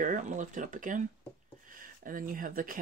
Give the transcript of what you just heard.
Here, I'm gonna lift it up again. And then you have the